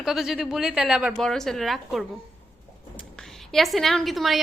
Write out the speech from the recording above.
কথা যদি বলি তাহলে আবার বড় ছেলে রাগ করবো। ইয়াসিন, এখন কি তোমার?